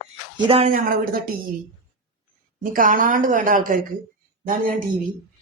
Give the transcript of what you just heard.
ഇതാണ് ഞങ്ങളുടെ വീട്ടിലത്തെ TV. ഇനി കാണാണ്ട് വേണ്ട ആൾക്കാർക്ക് ഇതാണ് ഞാൻ TV.